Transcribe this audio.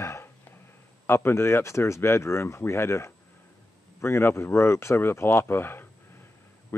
Up into the upstairs bedroom. We had to bring it up with ropes over the palapa. We